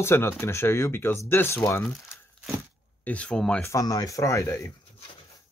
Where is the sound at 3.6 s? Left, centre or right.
Left.